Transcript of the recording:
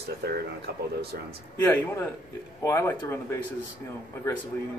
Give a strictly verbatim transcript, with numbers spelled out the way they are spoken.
To third on a couple of those runs. Yeah, you want to. Well, I like to run the bases, you know, aggressively.